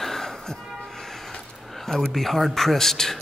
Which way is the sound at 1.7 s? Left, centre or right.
Centre.